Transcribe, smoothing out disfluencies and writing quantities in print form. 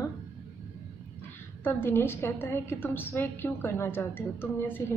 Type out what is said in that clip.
तब दिनेश कहता है कि तुम स्वयं क्यों करना चाहते हो, तुम ऐसी।